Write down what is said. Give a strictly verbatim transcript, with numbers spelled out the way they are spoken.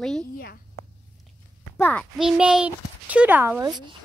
Yeah. But we made two dollars.